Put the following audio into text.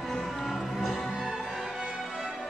(no speech)